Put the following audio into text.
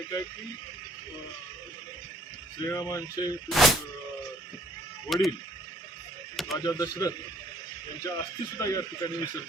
काय की श्रीरामांचे वडील राजा दशरथ यांच्या अस्थीसुद्धा या ठिकाणी विसर्जन.